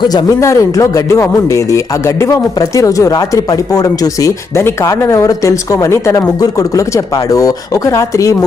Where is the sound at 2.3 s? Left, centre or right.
Left.